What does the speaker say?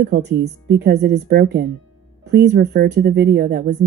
Difficulties because it is broken. Please refer to the video that was